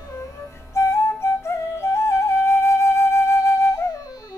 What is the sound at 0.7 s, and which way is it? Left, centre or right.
Flute, left.